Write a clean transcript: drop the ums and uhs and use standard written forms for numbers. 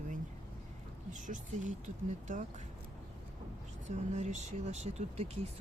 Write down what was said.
І що ж це їй тут не так? Що це вона рішила? Ще тут такий.